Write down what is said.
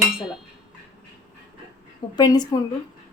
మసాలా. ఉప్పు ఎన్ని స్పూన్లు?